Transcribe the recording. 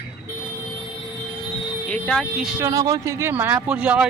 এটা কৃষ্ণনগর থেকে মায়াপুর যাওয়ার।